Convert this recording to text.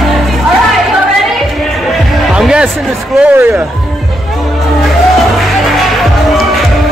All right, you ready? I'm guessing it's Gloria.